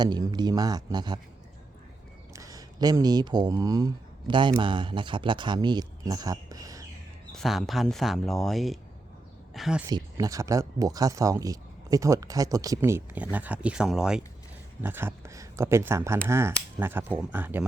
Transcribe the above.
สนิมดีมากนะครับ เล่มนี้ผมได้มานะครับ ราคามีดนะครับ 3,350 นะครับ แล้วบวกค่าซองอีกไม่โทษค่าตัวคลิปหนีบเนี่ยนะครับ อีก 200 นะครับ ก็เป็น 3,500 นะครับผมอ่ะเดี๋ยวมา